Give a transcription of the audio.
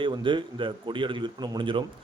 வந்து இந்த கொடியாடுகள் விற்பனை முடிஞ்சிடும்.